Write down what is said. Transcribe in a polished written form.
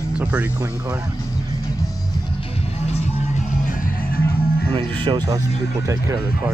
It's a pretty clean car. I mean, it just shows how people take care of their cars.